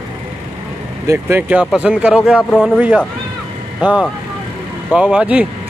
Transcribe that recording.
देखते हैं क्या पसंद करोगे आप रोहन भैया। हाँ पाव भाजी।